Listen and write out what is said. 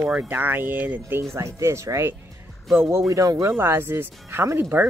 Dying and things like this, right? But what we don't realize is how many births.